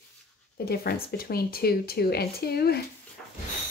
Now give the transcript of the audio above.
The difference between 2, 2, and 2.